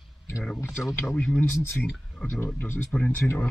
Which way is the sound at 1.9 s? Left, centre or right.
Centre.